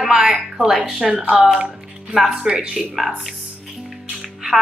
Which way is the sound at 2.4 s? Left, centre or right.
Centre.